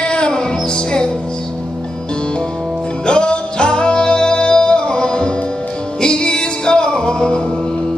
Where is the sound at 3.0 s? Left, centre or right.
Left.